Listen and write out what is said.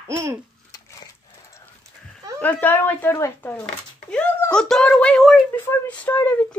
No, throw it away, throw it away, throw it away. Go throw it away, Hori, before we start everything.